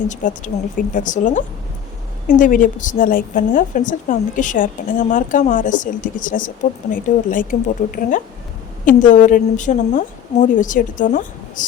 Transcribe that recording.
செஞ்சு பார்த்துட்டு உங்களுக்கு ஃபீட்பேக் சொல்லுங்கள். இந்த வீடியோ பிடிச்சிருந்தா லைக் பண்ணுங்கள், ஃப்ரெண்ட்ஸ் அண்ட் ஃபேமிலிக்கு ஷேர் பண்ணுங்கள். மறக்காமல் ஆர்எஸ் ஹெல்த்தி கிச்சனை சப்போர்ட் பண்ணிவிட்டு ஒரு லைக்கும் போட்டு விட்ருங்க. இந்த ஒரு 2 நிமிஷம் நம்ம மூடி வச்சு எடுத்தோன்னா.